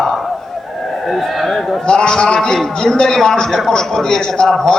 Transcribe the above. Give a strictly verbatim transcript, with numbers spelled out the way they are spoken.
যারা সারাদিন জিন্দেগি মানুষকে কষ্ট দিয়েছে, তারা ভয়।